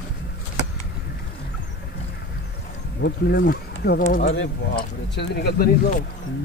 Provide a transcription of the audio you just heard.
बहुत पीले। अरे बाप रे, अच्छे से निकलता नहीं तो।